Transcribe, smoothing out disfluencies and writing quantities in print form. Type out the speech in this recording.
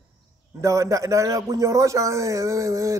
Ndakunyorosha wewe.